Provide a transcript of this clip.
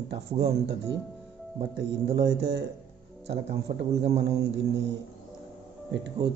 టఫ్గా ఉంటుంది. బట్ ఇందులో అయితే చాలా కంఫర్టబుల్గా మనం దీన్ని పెట్టుకోవచ్చు.